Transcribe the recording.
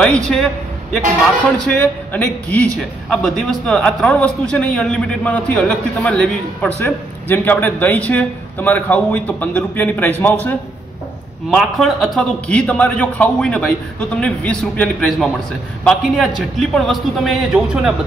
દહીં છે, એક માખણ છે અને ઘી છે. આ બધી વસ્તુ, આ ત્રણ વસ્તુ છે ને એ અનલિમિટેડમાં નથી, અલગથી તમારે લેવી પડશે. જેમ કે આપણે દહીં છે, તમારે ખાવું હોય તો 15 રૂપિયાની પ્રાઇસમાં આવશે. માખણ અથવા તો ઘી તમારે જો ખાવું હોય ને ભાઈ, તો તમને 20 રૂપિયાની પ્રાઇસમાં મળશે. બાકીની આ જેટલી પણ વસ્તુ તમે અહીંયા જોવો છો ને, આ